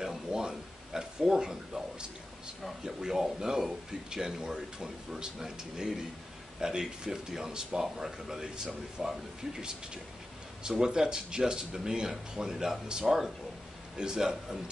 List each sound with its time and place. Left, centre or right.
0.0 s a sound: centre
2.8 s speech: centre
10.6 s speech: centre